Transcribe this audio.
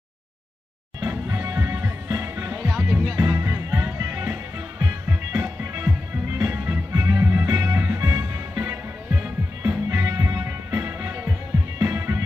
Đấy, áo tình nguyện.